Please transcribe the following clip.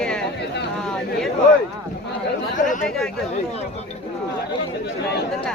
ಏನು ಭದ್ರತೆಗಾಗಿ ಅವರು ಇದನ್ನ.